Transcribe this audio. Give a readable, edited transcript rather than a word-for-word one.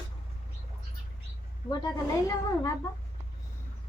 બટાકા લઈ લેવા બાબા.